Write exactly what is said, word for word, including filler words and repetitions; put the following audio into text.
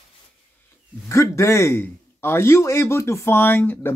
Good day. Are you able to find the